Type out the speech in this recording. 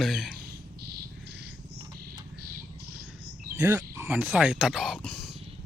เลย เนี่ยมันไส้ตัดออก